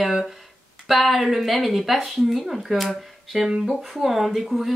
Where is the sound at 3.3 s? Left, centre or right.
Centre.